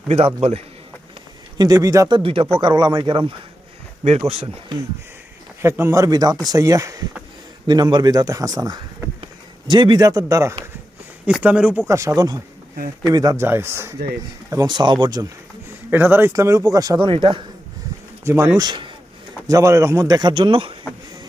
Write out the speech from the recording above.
বিদাত বলে। কিন্তু এই বিদাতের দুইটা প্রকার ওলামায়ে কেরাম বের করছেন। এক নম্বর বিদাতে সাইয়া, দুই নম্বর বিদাতে হাসানা। যে বিদাতের দ্বারা ইসলামের উপকার সাধন হয় এই বিদাত জায়েজ এবং সওয়াব অর্জন। এটা দ্বারা ইসলামের উপকার সাধন, এটা যে মানুষ জাবালে রহমত দেখার জন্য।